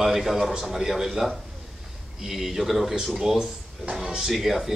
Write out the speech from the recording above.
Dedicado a Rosa María Belda, y yo creo que su voz nos sigue haciendo.